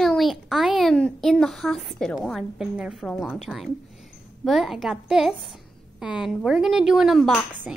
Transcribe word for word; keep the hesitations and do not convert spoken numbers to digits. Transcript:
I am in the hospital. I've been there for a long time. But I got this, and we're gonna do an unboxing.